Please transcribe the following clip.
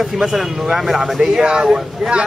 في مثلا انه يعمل عملية.